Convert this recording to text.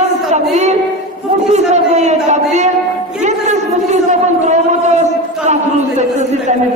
تبدیل، مفتی صٲب گٔیے تبدیل۔ ییٚتہِ مفتی صٲبن ترٛوومُت اوس، کتھ روٗز تٔتھسٕے، تَمہِ۔